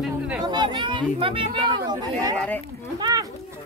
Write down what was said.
Are, are, are.